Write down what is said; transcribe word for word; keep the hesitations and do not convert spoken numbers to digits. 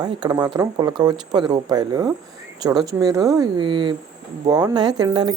ఇక్కడ మాత్రం పుల్కా వచ్చి పది రూపాయలు. చూడొచ్చు మీరు, ఇవి బాగున్నాయి తినడానికి.